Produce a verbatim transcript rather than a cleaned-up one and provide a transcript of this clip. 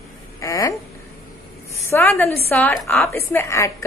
And स्वाद अनुसार आप इसमें ऐड।